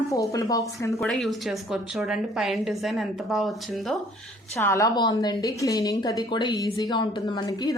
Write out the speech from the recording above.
పోపుల బాక్స్ కింద కూడా యూజ్ చేసుకోవచ్చు. చూడండి పైన డిజైన్ ఎంత బాగా వచ్చిందో, చాలా బాగుందండి. క్లీనింగ్ అది కూడా ఈజీగా ఉంటుంది మనకి.